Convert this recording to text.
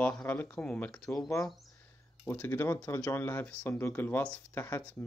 ظاهرة لكم ومكتوبة، وتقدرون ترجعون لها في صندوق الوصف تحت.